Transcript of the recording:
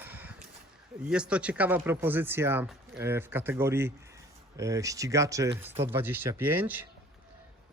Jest to ciekawa propozycja w kategorii ścigaczy 125.